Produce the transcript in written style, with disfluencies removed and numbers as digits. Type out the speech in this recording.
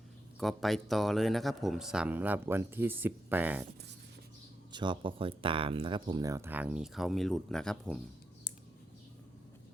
ก็ไปต่อเลยนะครับผมสำหรับวันที่ 18 ชอบก็ค่อยตามนะครับผมแนวทางมีเข้ามีหลุดนะครับผม